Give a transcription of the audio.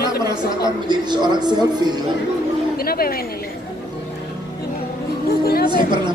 Merasakan menjadi seorang selfie ya. Kenapa ya ini? Saya pernah.